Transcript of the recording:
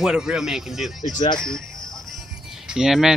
What a real man can do. Exactly. Yeah, man.